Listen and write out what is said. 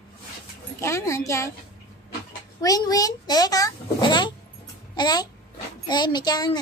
Cá nè anh trai. Win, Win, để đây con, để đây, để đây, để đây mẹ cho ăn nè.